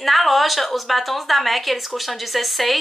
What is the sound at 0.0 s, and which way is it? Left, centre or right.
Speech, centre.